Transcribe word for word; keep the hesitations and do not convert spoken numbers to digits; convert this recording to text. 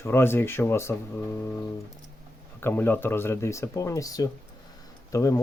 В разі, якщо у вас е, акумулятор розрядився повністю, то ви